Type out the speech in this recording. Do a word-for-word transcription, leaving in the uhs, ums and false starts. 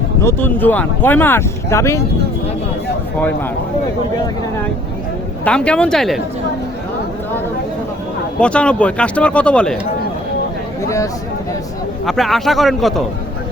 নতুন জোয়ান। কয় মাস গাভিন? ছয় মাস। দাম কেমন চাইলেন? পঁচানব্বই। কাস্টমার কত বলে? আপনি আশা করেন কত?